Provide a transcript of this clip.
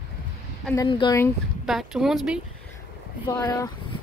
And then going back to Hornsby via